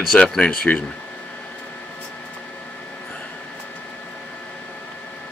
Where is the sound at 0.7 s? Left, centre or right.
Left.